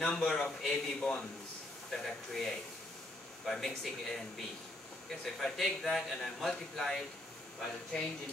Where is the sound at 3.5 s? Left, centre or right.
Centre.